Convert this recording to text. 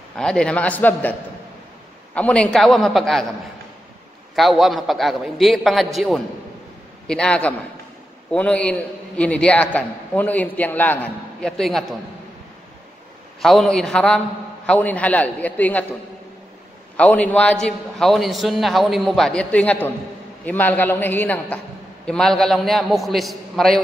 Dayn ha manga asbab da yadtu. Amu na in kaawam ha pag-agama. Kaawam ha pag-agama. Di' pangadjiun in agama. Unu in ini diyaakan, unu in piyanglangan, yadtu ingatun. Hawnu in haram, hawnu in halal, yadtu ingatun. Hawnu in wajib, hawnu in sunnah, hawnu in mubah, yadtu ingatun. In mahalga' laung niya hinang ta. In mahalga' laung niya mukhlis, marayaw.